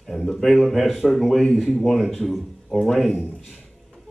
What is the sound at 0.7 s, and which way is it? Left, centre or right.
Speech, centre.